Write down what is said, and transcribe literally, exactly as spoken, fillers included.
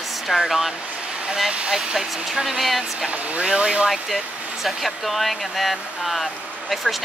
Start on. And then I played some tournaments, got really liked it, so I kept going. And then um, my first